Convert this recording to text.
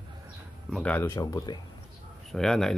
Maghalo siya mabuti. So, yan.